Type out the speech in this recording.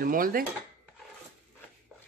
El molde.